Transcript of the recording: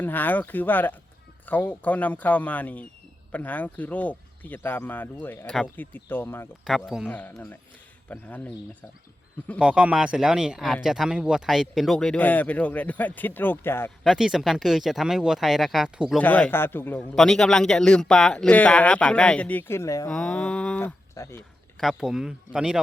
ปัญหาก็คือว่าเขานำเข้ามานี่ ปัญหาก็คือโรคที่จะตามมาด้วย ครับ โรคที่ติดต่อมากับ ครับผม วัวนั่นแหละปัญหาหนึ่งนะครับ พอเข้ามาเสร็จแล้วนี่อาจจะทำให้วัวไทยเป็นโรคได้ด้วย เออเป็นโรคได้ด้วยติดโรคจาก และที่สำคัญคือจะทำให้วัวไทยราคาถูกลงด้วย ราคาถูกลง ตอนนี้กำลังจะลืมตาอ้าปากได้ กำลังจะดีขึ้นแล้ว อ๋อ ครับสาเหตุ ครับผมตอนนี้เรา